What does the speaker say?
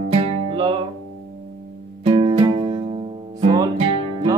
لا، سول، لا.